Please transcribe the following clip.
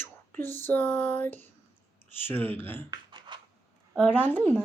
Çok güzel. Şöyle. Öğrendin mi?